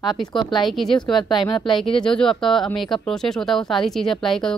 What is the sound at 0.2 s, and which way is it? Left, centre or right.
Speech, centre.